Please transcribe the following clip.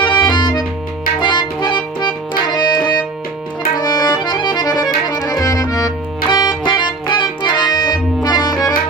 (no speech)